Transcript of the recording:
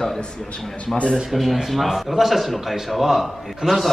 です。よろしくお願いします。よろしくお願いします。私たちの会社は金沢。